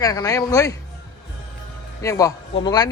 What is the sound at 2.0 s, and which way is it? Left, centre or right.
Speech, centre.